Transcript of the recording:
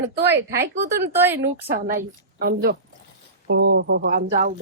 તોય ઢાંક્યું હતું ને તોય નુકસાન આવ્યું. આમ જો, ઓહો, આમ જો આવું.